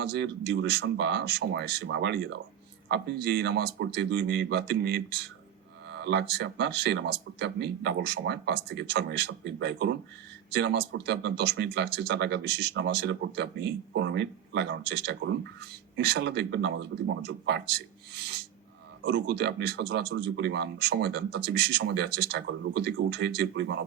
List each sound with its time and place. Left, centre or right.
0.0 s speech: right